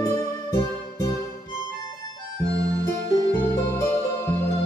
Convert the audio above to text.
(no speech)